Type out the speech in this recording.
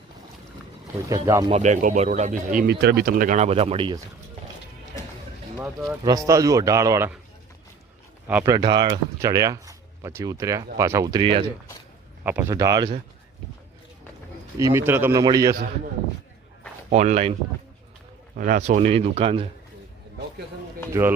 કોઈ ક્યાંક ગામમાં બેંક ઓફ બરોડા બી છે. એ મિત્ર બી તમને ઘણા બધા મળી જશે. રસ્તા જુઓ ઢાળવાળા. આપણે ઢાળ ચડ્યા, પછી ઉતર્યા, પાછા ઉતરી રહ્યા છે. આ પાછો ઢાળ છે. એ મિત્ર તમને મળી જશે ઓનલાઈન. અને આ સોનીની દુકાન છે. જો.